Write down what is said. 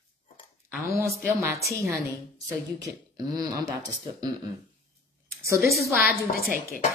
I don't want to spill my tea, honey, so you can, I'm about to spill, So this is why I do the take it.